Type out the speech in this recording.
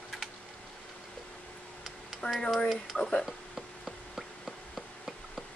Ori, okay.